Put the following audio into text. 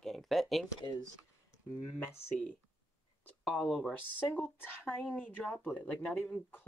Ink. That ink is messy. It's all over. A single tiny droplet, like not even close.